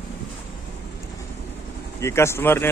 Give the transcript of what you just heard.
ये कस्टमर ने।